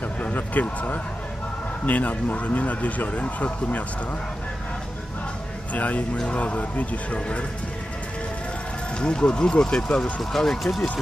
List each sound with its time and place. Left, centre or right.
0.2 s speech: left
5.7 s speech: left
9.0 s speech: left
10.3 s speech: centre